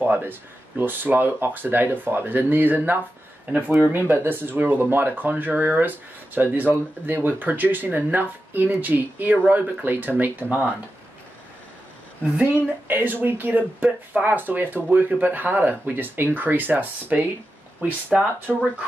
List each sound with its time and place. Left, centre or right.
0.0 s speech: right
12.8 s speech: right